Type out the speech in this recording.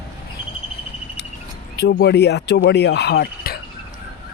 Chaubaria, Chaubaria Hat.